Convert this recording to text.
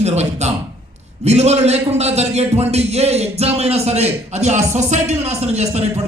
నిర్వహిద్దాం. విలువలు లేకుండా జరిగేటువంటి ఏ ఎగ్జామ్ అయినా సరే అది ఆ సొసైటీని నాశనం చేస్తానేటువంటి.